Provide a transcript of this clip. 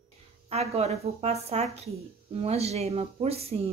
Agora, eu vou passar aqui uma gema por cima.